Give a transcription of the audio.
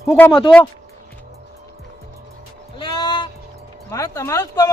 શું કામ હતું? એટલે મારે તમારું જ કામ.